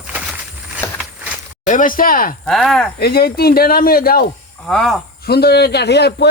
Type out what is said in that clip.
এই বাচ্চা। হ্যাঁ। এই যে এই তিনটা নামিয়ে দাও। হ্যাঁ। সুন্দর করে কাঠিয়া।